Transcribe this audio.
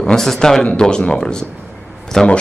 Он составлен должным образом. Потому